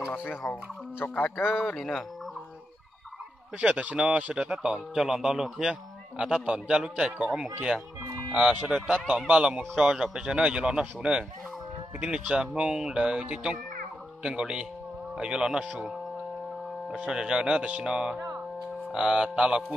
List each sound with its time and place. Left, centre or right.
0.1 s speech: left
1.7 s speech: centre
3.5 s speech: right
4.5 s speech: centre
5.6 s speech: centre
16.9 s speech: centre